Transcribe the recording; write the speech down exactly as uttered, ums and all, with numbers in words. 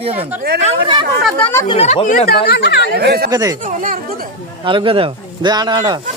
দে আরোগ্য দাও, দে আড়া আড়া।